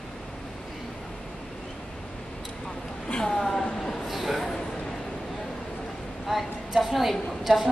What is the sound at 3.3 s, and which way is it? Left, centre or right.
Speech, centre.